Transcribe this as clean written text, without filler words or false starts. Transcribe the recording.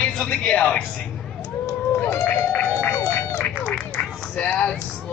Of the Galaxy. Sad.